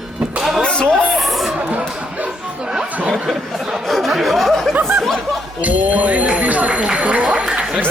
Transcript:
Co? Kolejne 200 punktów.